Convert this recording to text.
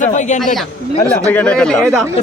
അല്ല. ഏതാ?